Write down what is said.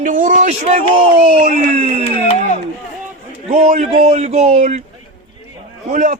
Vuruş ve gol! Gol, gol, gol. Golü.